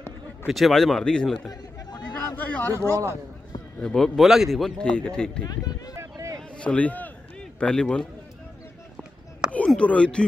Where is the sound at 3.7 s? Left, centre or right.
Centre.